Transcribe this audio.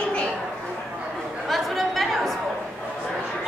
Anything. That's what a meadow's for.